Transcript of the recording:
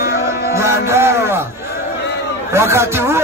Nyandarua. Wakati huo.